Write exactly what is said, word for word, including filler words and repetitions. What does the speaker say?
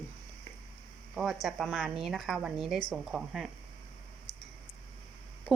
ก็จะประมาณนี้นะคะ วันนี้ได้ส่งของให้